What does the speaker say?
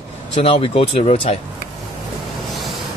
So now we go to the rear tire.